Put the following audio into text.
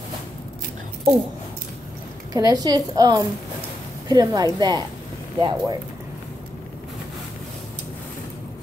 Oh, okay, let's just put them like that. That work.